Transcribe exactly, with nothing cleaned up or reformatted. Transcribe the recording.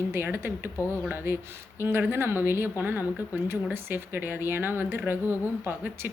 இந்த இடத்த விட்டு போகக்கூடாது. இங்கேருந்து நம்ம வெளியே போனால் நமக்கு கொஞ்சம் கூட சேஃப் கிடையாது. ஏன்னா வந்து ரகுவும் பகைச்சி.